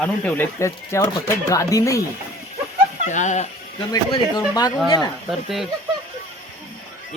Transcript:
आणून ठेवले, त्याच्यावर फक्त गादी नाही. कमेंट मध्ये करून मागून घे ना. तर ते.